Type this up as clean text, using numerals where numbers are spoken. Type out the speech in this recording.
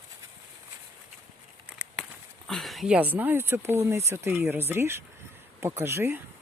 Я знаю цю полуницю, ти її розріж, покажи.